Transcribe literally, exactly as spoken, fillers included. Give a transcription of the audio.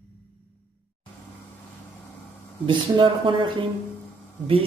बिस्मिल्लाहिर्रहमानिर्रहीम।